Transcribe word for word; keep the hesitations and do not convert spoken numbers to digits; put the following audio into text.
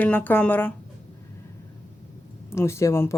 Камера. Ось я вам.